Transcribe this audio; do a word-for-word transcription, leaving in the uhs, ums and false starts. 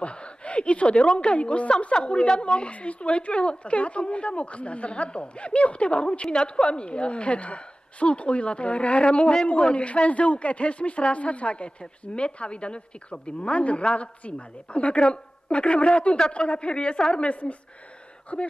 იცოდე რომ გაიგოს სამსახურიდან მომხსნის უეჭველად, ქეთო. რატომ უნდა მოხსნას, რატომ? მიხვდება რომ ჩემი ნათქვამია. ქეთო, სულ ტყუილად არა, არა, მე მგონი ჩვენზე უკეთ ესმის, რასაც აკეთებს. მე თავიდანვე ვფიქრობდი, მან რაღაც იმალება. მაგრამ მაგრამ რად უნდათ ყველაფერი ეს არ მესმის. ღმერთო.